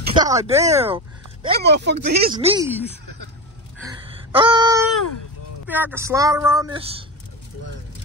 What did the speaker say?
God damn. That motherfucker to his knees. Think I can slide around this?